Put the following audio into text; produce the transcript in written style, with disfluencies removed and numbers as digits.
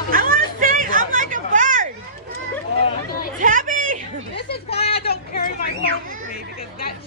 I want to sing. I'm like a bird. Tabby! This is why I don't carry my phone with me, because that.